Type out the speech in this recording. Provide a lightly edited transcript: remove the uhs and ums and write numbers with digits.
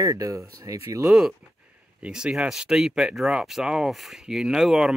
Does. If you look, you can see how steep that drops off. You know.